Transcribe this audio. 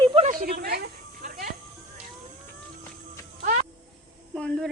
বন্ধুরা।